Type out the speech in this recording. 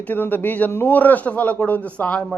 ಬಿತ್ತಿದಂಥ ಬೀಜ 100ರಷ್ಟು ಫಲ ಕೊಡುವಂತೆ ಸಹಾಯ ಮಾಡಿ.